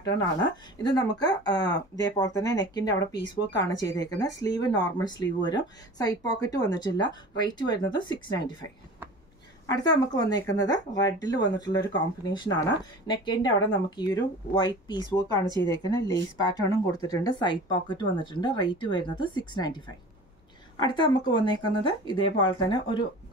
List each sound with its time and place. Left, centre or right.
0.0 s a woman's voice: centre
9.7 s speech: centre
20.8 s speech: centre